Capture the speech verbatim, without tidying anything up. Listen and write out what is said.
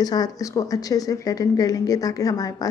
साथ इसको अच्छे से फ्लैटन कर लेंगे ताकि हमारे पास।